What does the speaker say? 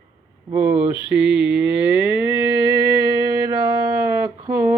বসিয়ে রাখো।